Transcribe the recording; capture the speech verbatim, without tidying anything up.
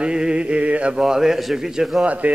أباوي شكري چقاته.